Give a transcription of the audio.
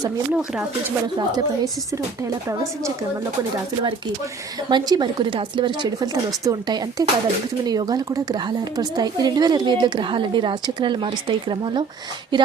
సమయంలో ఒక రాశి నుంచి మరొక రాశిలో ప్రవేశిస్తూనే ఉంటాయి. ఇలా ప్రవేశించే క్రమంలో కొన్ని రాశుల వారికి మంచి, మరికొన్ని రాశుల వారికి చెడు ఫలితాలు వస్తూ ఉంటాయి. అంతేకాదు, అద్భుతమైన యోగాలు కూడా గ్రహాలు ఏర్పరుస్తాయి. ఈ 2025లో గ్రహాలన్నీ రాశిచక్రాలు మారుస్తాయి. ఈ క్రమంలో ఈ